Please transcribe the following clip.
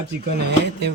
Chicken आहे ते.